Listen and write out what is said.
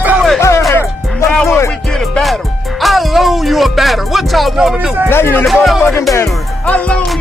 Now when we get a battery, I loan you a battery. What y'all want to do? Now you need a motherfucking battery. I loan.